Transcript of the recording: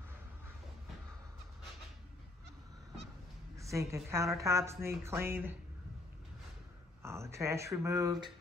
Sink and countertops need cleaned. All the trash removed.